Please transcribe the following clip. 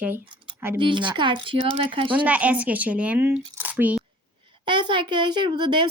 Şey. Hadi Dil çıkartıyor ve kaş çatıyor. Bunu da es geçelim. Evet arkadaşlar, bu da dev.